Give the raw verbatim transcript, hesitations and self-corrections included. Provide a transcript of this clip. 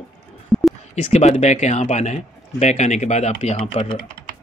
इसके बाद बैक यहाँ पर आना है। बैक आने के बाद आप यहाँ पर।